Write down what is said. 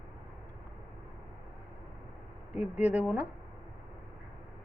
টিপ দিয়ে দেবো না।